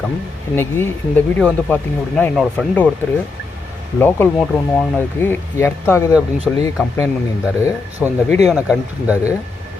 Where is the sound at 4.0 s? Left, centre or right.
Centre.